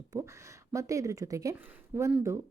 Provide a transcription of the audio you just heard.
ಸೊಪ್ಪು. ಮತ್ತು ಇದ್ರ ಜೊತೆಗೆ ಒಂದು